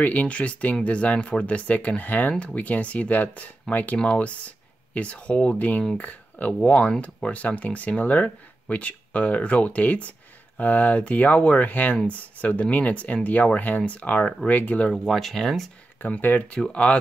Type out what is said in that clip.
Very interesting design for the second hand. We can see that Mikey Mouse is holding a wand or something similar, which rotates. The hour hands, so the minutes and the hour hands are regular watch hands compared to